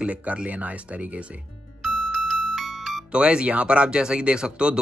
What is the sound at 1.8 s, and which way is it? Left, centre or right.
Music, centre.